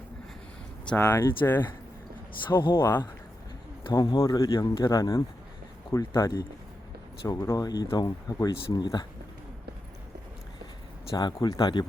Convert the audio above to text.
자, 이제 서호와 동호를 연결하는 굴다리 쪽으로 이동하고 있습니다. 자, 굴다리.